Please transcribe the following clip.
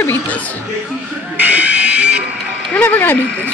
Beat this. You're never gonna beat this.